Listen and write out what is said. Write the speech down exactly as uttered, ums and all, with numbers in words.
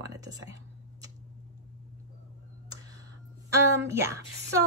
Wanted to say. Um, yeah, so.